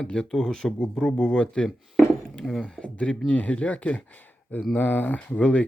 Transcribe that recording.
Для того, щоб обрубувати дрібні гіляки на великі.